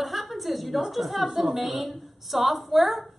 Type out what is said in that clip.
What happens is you don't just have the main software.